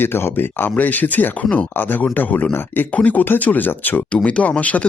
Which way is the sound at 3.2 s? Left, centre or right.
Left.